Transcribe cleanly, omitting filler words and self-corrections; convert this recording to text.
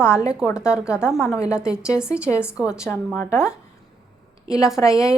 వాళ్ళే కొడతారు కదా, మనం ఇలా తెచ్చేసి చేసుకోవచ్చు అన్నమాట. ఇలా ఫ్రై.